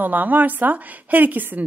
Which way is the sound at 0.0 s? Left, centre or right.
Right.